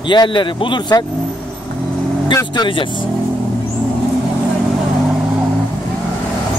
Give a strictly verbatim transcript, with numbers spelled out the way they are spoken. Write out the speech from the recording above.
Yerleri bulursak göstereceğiz.